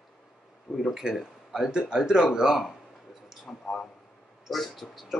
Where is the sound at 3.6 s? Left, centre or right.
Centre.